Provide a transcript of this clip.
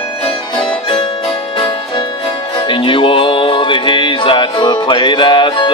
He knew all the heaves that were played at.